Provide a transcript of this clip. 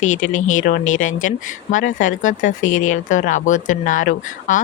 Serial hero Niranjan మరో సరికొత్త సీరియల్తో రాబోతున్నారు. ఆ.